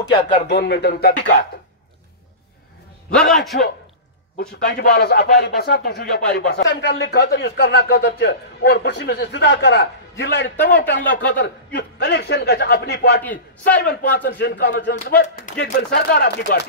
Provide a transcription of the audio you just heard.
کیٛاہ کر 2 مِنٹن تک کتھ لگان چھُ۔ بہٕ چھُس کنجہِ بالس اپارِ بسان، تُہۍ چھِو یپارِ بسان۔ تَمہِ ٹنلہِ خٲطرٕ یُس کرنا خٲطرٕ چھِ، اور بہٕ چھُس أمِس استدعا کران، یہِ لڑِ تِمو ٹنلو خٲطرٕ یُتھ کنیکشن گژھِ اپنی پارٹی ساروین پانٛژن شٮ۪ن کانسٹِچُونسی منٛز، ییٚتہِ بنہِ سرکار اپنی پارٹی۔